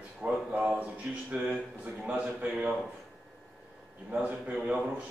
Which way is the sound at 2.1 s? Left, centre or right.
Centre.